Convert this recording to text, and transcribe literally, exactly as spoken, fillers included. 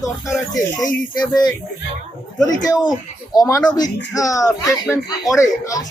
দরকার আছে। সেই হিসেবে যদি কেউ অমানবিক স্টেটমেন্ট করে, তাহলে।